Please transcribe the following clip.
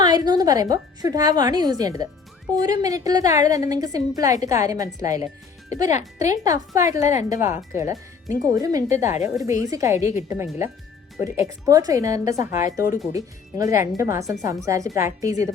ആയിരുന്നു എന്ന് പറയുമ്പോൾ should have ആണ് യൂസ് ചെയ്യേണ്ടത്. അപ്പോൾ ഒരു മിനിറ്റിൽ താഴെ തന്നെ നിങ്ങൾക്ക് സിമ്പിളായിട്ട് കാര്യം മനസ്സിലായില്ലേ? ഇപ്പോൾ ഇത്രയും ടഫായിട്ടുള്ള രണ്ട് വാക്കുകൾ നിങ്ങൾക്ക് ഒരു മിനിറ്റ് താഴെ ഒരു ബേസിക് ഐഡിയ കിട്ടുമെങ്കിൽ, ഒരു എക്സ്പേർട്ട് ട്രെയിനറിന്റെ സഹായത്തോടു കൂടി നിങ്ങൾ 2 മാസം സംസാരിച്ച് പ്രാക്ടീസ് ചെയ്ത്.